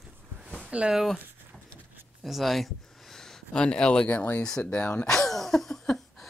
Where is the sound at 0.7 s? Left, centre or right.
Centre.